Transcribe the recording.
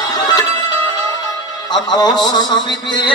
अब मौसम बीते।